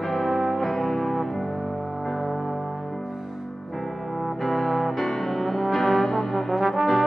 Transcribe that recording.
(no speech)